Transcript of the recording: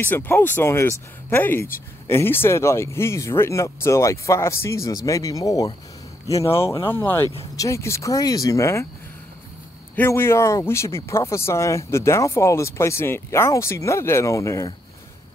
Recent post on his page, and he said like he's written up to like 5 seasons, maybe more, you know. And I'm like, Jake is crazy, man. Here we are, we should be prophesying the downfall of this place, and I don't see none of that on there.